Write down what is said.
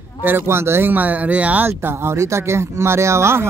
Pero cuando es en marea alta, ahorita que es marea baja.